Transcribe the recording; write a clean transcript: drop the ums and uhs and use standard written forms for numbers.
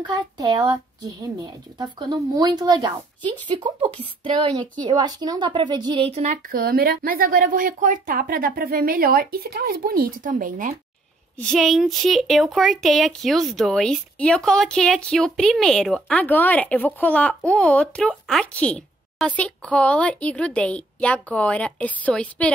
Cartela de remédio. Tá ficando muito legal. Gente, ficou um pouco estranho aqui. Eu acho que não dá pra ver direito na câmera, mas agora eu vou recortar pra dar pra ver melhor e ficar mais bonito também, né? Gente, eu cortei aqui os dois e eu coloquei aqui o primeiro. Agora eu vou colar o outro aqui. Passei cola e grudei. E agora é só esperar.